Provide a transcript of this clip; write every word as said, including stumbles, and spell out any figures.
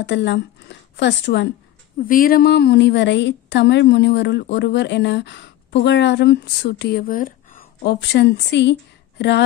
பார்த்துடலாம். First one, வீரமா முனிவரை தமிழ் முனிவருள் ஒருவர் என புகழாரம் சூட்டியவர். Option C.